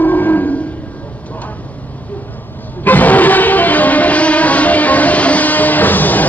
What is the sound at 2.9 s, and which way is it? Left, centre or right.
Music, left.